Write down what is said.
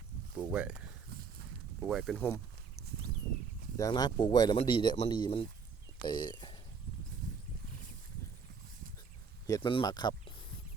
ปลูกไว้ ปลูกไว้เป็นฮ่ม ยางนาปลูกไว้แล้วมันดีเด้ มันดี มัน เห็ดมันมักครับ